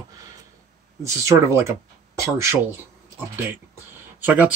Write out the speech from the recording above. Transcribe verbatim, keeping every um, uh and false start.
This is sort of like a partial update. So I got